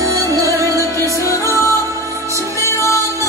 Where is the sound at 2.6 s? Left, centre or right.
Left.